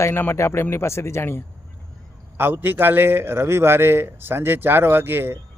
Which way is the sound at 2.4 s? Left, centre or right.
Right.